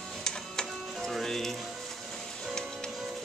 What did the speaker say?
3.